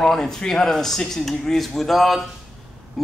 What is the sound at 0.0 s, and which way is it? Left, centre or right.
A man's voice, centre.